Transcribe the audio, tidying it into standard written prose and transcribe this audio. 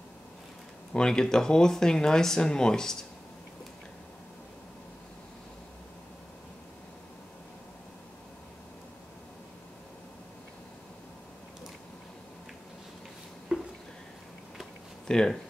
You want to get the whole thing nice and moist. There.